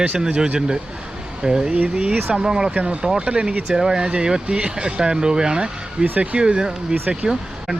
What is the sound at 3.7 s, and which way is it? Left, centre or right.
Speech, right.